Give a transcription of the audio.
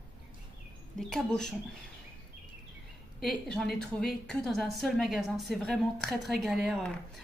Des cabochons. Et j'en ai trouvé que dans un seul magasin. C'est vraiment très très galère.